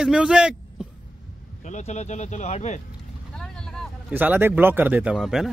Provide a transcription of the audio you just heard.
Music. चलो चलो चलो चलो हार्डवे। ये साला देख ब्लॉक कर देता वहां पे, है ना।